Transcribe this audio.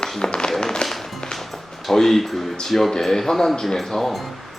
주시는데 저희 그 지역의 현안 중에서.